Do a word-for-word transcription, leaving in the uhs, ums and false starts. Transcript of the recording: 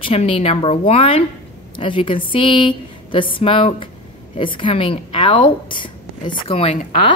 Chimney number one. As you can see, the smoke is coming out. It's going up.